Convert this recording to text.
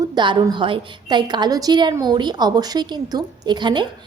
দারুণ হয়। তাই কালো জিরে আর মৌরি অবশ্যই কিন্তু এখানে।